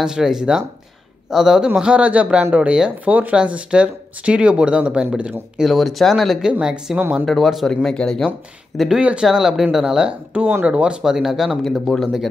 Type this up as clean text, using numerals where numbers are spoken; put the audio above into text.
Transistor IC தான். அதாவது Maharaja பிராண்டோடைய 4 transistor stereo board தான் வந்து பயன்படுத்தியிருக்கோம். இதில் ஒரு சேனலுக்கு மேக்ஸிமம் 100 வாட்ஸ் வரைக்குமே கிடைக்கும். இது டூயல் சேனல் அப்படின்றனால 200 வாட்ஸ் பார்த்தீங்கன்னாக்கா நமக்கு இந்த போர்டில் வந்து கிடைக்கும்.